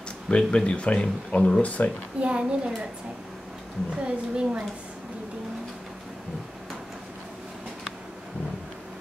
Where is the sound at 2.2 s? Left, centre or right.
Right.